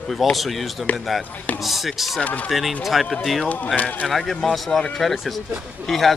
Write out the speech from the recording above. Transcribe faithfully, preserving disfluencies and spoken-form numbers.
We've also used him in that sixth, seventh inning type of deal, and, and I give Moss a lot of credit because he had.